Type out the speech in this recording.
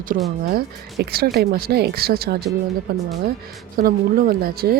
கொடுத்துருவாங்க. Extra time ஆச்சுன்னா extra chargeable வந்து பண்ணுவாங்க. ஸோ நம்ம உள்ளே வந்தாச்சு.